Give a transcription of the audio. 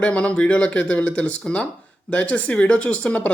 మనం వీడియోలోకి అయితే వెళ్ళి తెలుసుకుందాం. దయచేసి వీడియో చూస్తున్న